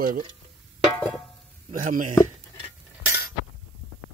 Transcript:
Fuego. Déjame.